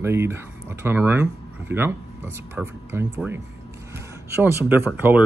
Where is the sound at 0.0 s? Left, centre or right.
Centre.